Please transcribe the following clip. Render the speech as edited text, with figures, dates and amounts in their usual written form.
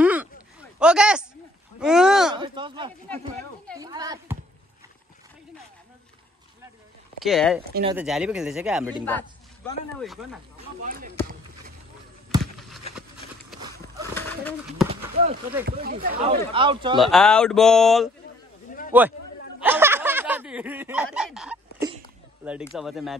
ओ guys के है यिनीहरू त झ्याली पो खेल्दैछ क्या हाम्रो टिमको। ल आउट बल। ओइ ल ठिक छ, म चाहिँ म्याच।